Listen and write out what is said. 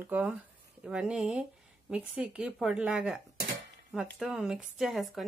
ఇవన్నీ మిక్సీకి పొడిలాగా మొత్తం మిక్స్ చేసేసుకొని.